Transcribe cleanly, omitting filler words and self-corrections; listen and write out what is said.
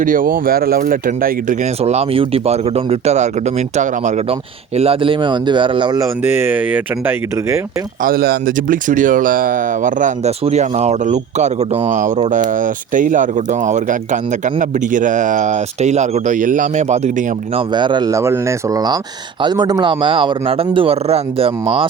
வீடியோவும் வேறு லெவலில் ட்ரெண்ட் ஆகிக்கிட்டு இருக்குன்னே சொல்லலாம். யூடியூப்பாக இருக்கட்டும், ட்விட்டராக இருக்கட்டும், இன்ஸ்டாகிராமாக இருக்கட்டும், எல்லாத்துலேயுமே வந்து வேறு லெவலில் வந்து ட்ரெண்ட் ஆகிக்கிட்டு இருக்குது. அதில் அந்த ஜிப்ளிக்ஸ் வீடியோவில் வர்ற அந்த சூர்யா அண்ணாவோட லுக்காக இருக்கட்டும், அவரோட ஸ்டைலாக இருக்கட்டும், அவருக்கு அந்த கண்ணை பிடிக்கிற ஸ்டைலாக இருக்கட்டும், எல்லாமே பார்த்துக்கிட்டிங்க அப்படின்னா வேறு லெவல்னே சொல்லலாம். அது மட்டும் இல்லாமல் அவர் நடந்து வர்ற அந்த மாஸ்.